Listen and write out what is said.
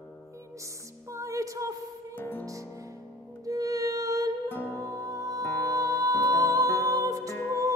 In spite of fate, dear love, to